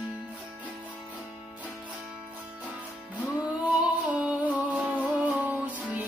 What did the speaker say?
Ooh, sweet.